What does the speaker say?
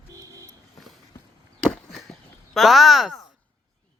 5।